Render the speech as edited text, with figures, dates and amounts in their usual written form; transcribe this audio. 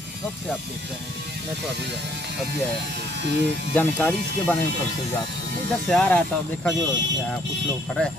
कब से आप देख रहे हैं? मैं तो अभी आया। अभी आया। ये जानकारी इसके बारे में कब से हुआ आपको? इधर से आ रहा था, देखा जो यहाँ कुछ लोग खड़े हैं।